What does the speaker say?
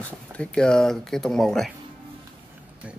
Thích cái tông màu này. Đấy,